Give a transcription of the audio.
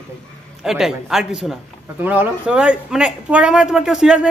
এটাই, আর কিছু না। তোমরা বলো। তো ভাই মানে পরে আমার তোমার কেউ সিরিয়াস।